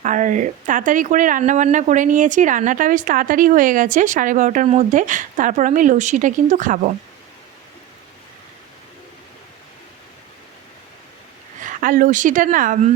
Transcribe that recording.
আর তাড়াতাড়ি করে রান্নাবান্না করে নিয়েছি, রান্নাটা বেশ তাড়াতাড়ি হয়ে গেছে 12:30টার মধ্যে। তারপর আমি লস্যিটা কিন্তু খাবো। আর লস্যিটা না